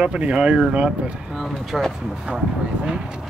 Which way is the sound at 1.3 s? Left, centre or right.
Centre.